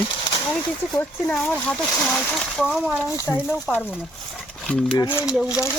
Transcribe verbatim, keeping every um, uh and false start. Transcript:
আমি কিছু করছি না, আমার হাতে সময় খুব কম, আর আমি চাইলেও পারবো না। বেশ। আমি ওই লেবু গাছে।